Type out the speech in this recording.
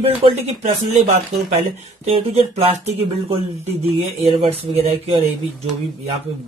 Build quality की personally बात करूं पहले तो A to Z plastic की बिल्ड क्वालिटी दी गई है एयरबड्स वगैरह की, और ये भी जो भी यहाँ पे।